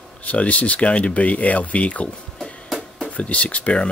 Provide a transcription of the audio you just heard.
So this is going to be our vehicle for this experiment.